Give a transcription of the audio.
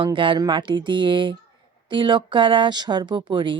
গঙ্গার মাটি দিয়ে তিলক করা সর্বোপরি।